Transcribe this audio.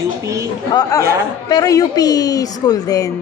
UP. Oh, Yeah. Pero UP school din.